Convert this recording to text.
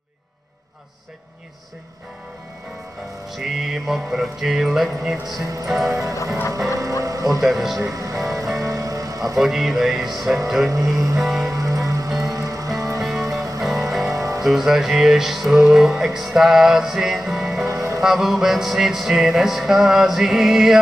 A sedni si přímo proti lednici, otevři a podívej se do ní. Tu zažiješ svou extázi a vůbec nic ti neschází.